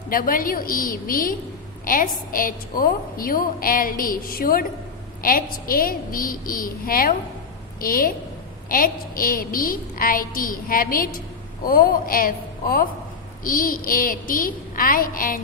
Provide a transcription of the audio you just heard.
W E V S H O U L D should, H A V E have, A H A B I T habit, O F of, E A T I N.